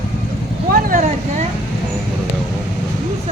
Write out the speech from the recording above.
Phone வேற இருக்கு. ஓம் முருகா, ஓம் முருகா.